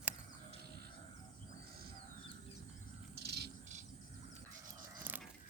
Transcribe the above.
(no speech)